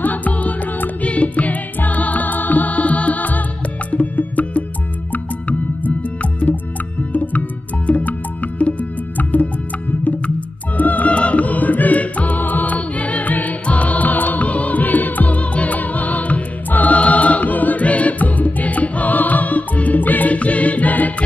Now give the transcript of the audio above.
Ha bụrụ ndị nke ya. Aṅụrị, aṅụrị bụ nke ha, aṅụrị bụ nke ha, ndị Chineke.